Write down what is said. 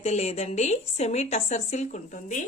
అయితే లేదండి, semi tussar silk ఉంటుంది.